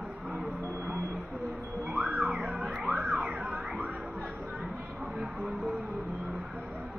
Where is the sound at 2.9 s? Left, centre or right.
Right.